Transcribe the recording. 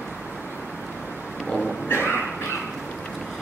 Allah.